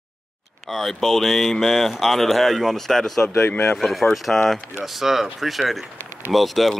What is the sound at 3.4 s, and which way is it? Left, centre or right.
Speech, left.